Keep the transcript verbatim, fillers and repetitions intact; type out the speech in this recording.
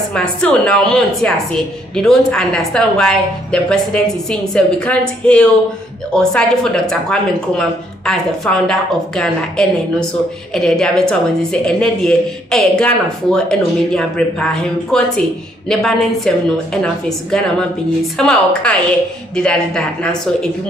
Ma still na ɔmo nte aseɛ. They don't understand why the president is saying say we can't hail Osagyefo Doctor Kwame Nkrumah as the founder of Ghana. Ɛna ɛno nso ɛde ɛde abɛtɔ abɔnten sɛ ɛnɛ deɛ ɛyɛ Ghanafoɔ ɛna ɔmo ani abere paa. Henry Quartey ne ba ne nsɛm no, ɛna afei so Ghana man panyin nsɛm a ɔkaeɛ dedadeda, nanso ebi.